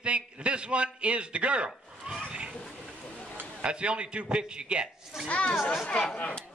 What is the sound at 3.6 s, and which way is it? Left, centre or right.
A man's voice, right.